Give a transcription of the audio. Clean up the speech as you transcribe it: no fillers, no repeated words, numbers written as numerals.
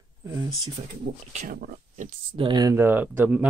Let's see if I can move my camera. The